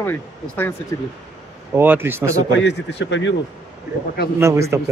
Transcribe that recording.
Останется тебе. О, отлично, супер. Когда Поездит еще по миру и показывает На выставках.